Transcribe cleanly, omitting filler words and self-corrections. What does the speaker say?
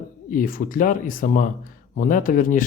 І футляр, і сама монета, вірніше.